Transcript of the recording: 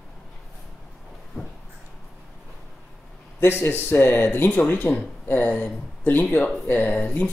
This is the Limfjord region. The Limfjord.